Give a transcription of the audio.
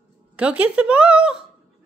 Go get the ball.